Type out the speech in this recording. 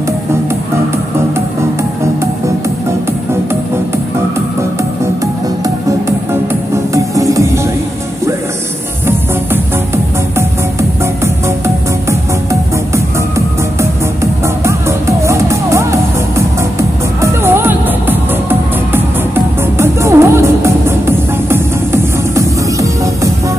(no speech)